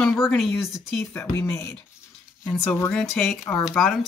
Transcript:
And we're going to use the teeth that we made. And so we're going to take our bottom